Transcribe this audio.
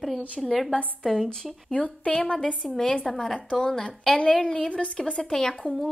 Pra gente ler bastante. E o tema desse mês da maratona é ler livros que você tem acumulado.